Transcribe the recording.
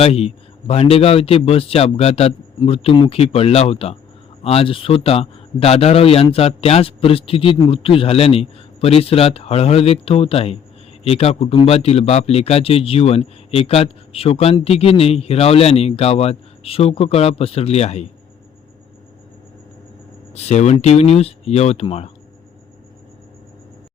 ही भांडेगाव येथे बसच्या अपघातात मृत्युमुखी पडला होता. आज स्वतः दादाराव यांचा त्याच परिस्थितीत मृत्यू झाल्याने परिसरात हळहळ व्यक्त होत आहे. एका कुटुंबातील बापलेकाचे जीवन एकाच शोकांतिकेने हिरावल्याने गावात शोककळा पसरली आहे. 7 TV news, Yavatmal.